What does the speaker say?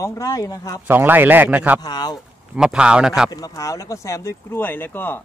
2 ไร่นะครับ 2 ไร่แรกนะครับ มะพร้าว มะพร้าวนะครับ เป็นมะพร้าวแล้วก็แซมด้วยกล้วยแล้วก็